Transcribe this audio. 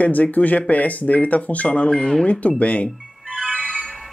Quer dizer que o GPS dele está funcionando muito bem.